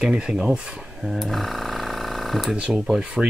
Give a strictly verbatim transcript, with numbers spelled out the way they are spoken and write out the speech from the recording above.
Anything of. Uh, we'll do this all by free.